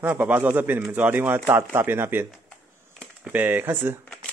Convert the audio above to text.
那爸爸抓这边，你们抓另外大边那边。预备，开始。